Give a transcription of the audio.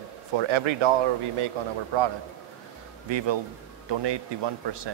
For every dollar we make on our product, we will donate the 1%